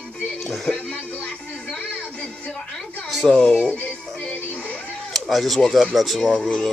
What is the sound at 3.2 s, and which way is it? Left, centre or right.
Speech, centre.